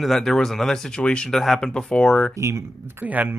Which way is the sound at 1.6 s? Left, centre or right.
Left.